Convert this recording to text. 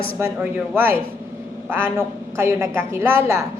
Husband or your wife? Paano kayo nagkakilala?